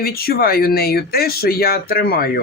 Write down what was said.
Відчуваю нею те, що я тримаю.